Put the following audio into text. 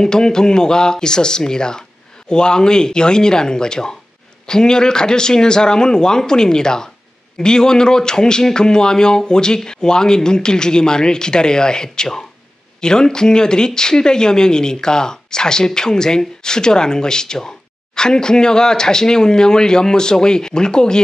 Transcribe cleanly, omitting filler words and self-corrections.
공통 분모가 있었습니다. 왕의 여인이라는 거죠. 궁녀를 가질 수 있는 사람은 왕뿐입니다. 미혼으로 종신 근무하며 오직 왕이 눈길 주기만을 기다려야 했죠. 이런 궁녀들이 700여 명이니까 사실 평생 수조라는 것이죠. 한 궁녀가 자신의 운명을 연못 속의 물고기에